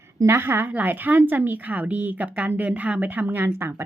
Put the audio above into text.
นะคะ หลายท่านจะมีข่าวดีกับการเดินทางไปทำงานต่างประ